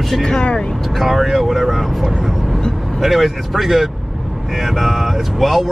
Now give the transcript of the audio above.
Taqueria. Taqueria, whatever, I don't fucking know. Anyways, it's pretty good, and it's well